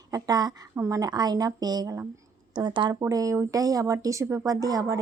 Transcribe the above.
একটা মানে আয়না পেয়ে গেলাম। তো তারপরে ওইটাই আবার টিস্যু পেপার দিয়ে আবার।